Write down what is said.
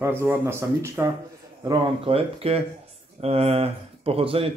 Bardzo ładna samiczka, Roan Koepke. Pochodzenie.